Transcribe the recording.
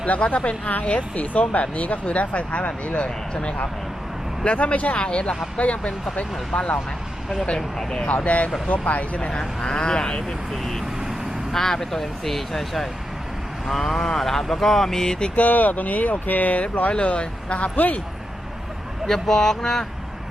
แล้วก็ถ้าเป็น RS สีส้มแบบนี้ก็คือได้ไฟท้ายแบบนี้เลยใช่ไหมครับ แล้วถ้าไม่ใช่ RS ล่ะครับ ก็ยังเป็นสเปคเหมือนบ้านเราไหม ก็จะเป็นขาวแดง ขาวแดงแบบทั่วไปใช่ไหมฮะ ที่ RSMC เป็นตัว MC ใช่ใช่ อ๋อนะครับ แล้วก็มีติ๊กเกอร์ตัวนี้โอเคเรียบร้อยเลยนะครับ เฮ้ย อย่าบอกนะ